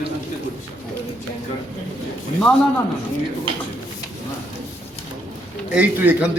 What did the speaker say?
না না না না। এই তুই এখান।